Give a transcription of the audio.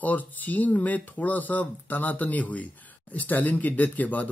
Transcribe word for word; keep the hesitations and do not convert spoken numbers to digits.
और चीन में थोड़ा सा तनातनी हुई स्टालिन की डेथ के बाद।